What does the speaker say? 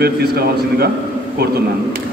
పేరు తీసుకురావాల్సిందిగా కోరుతున్నాను.